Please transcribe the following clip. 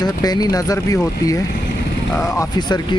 जो है पैनी नज़र भी होती है ऑफिसर की।